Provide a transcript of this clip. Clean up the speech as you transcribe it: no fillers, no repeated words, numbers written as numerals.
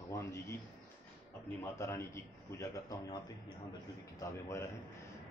भगवान जी की, अपनी माता रानी की पूजा करता हूँ यहाँ पे। यहाँ बच्चों की किताबें वगैरह हैं।